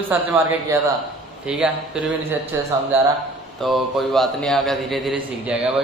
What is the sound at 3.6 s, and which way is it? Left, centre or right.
A man's voice, centre.